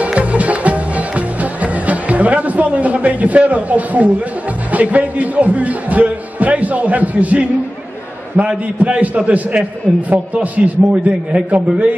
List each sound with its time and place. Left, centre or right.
0.0 s music: right
4.7 s speech: right